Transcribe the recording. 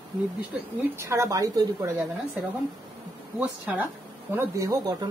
নির্দিষ্ট ইট ছাড়া বাড়ি তৈরি করা যাবে না, সেরকম কোষ ছাড়া কোনো দেহ গঠন।